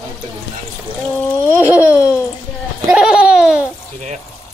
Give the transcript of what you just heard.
Tuh. Tuh. Sini ya.